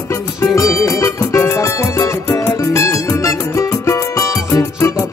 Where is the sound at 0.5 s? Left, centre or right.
Left.